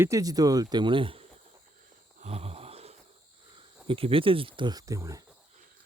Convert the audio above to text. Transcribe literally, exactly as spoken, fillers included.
멧돼지들 때문에, 아, 이렇게 멧돼지들 때문에.